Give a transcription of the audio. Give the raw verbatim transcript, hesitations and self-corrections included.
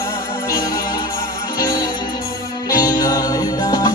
কি নামে।